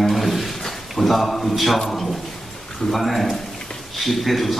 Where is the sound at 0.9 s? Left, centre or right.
Centre.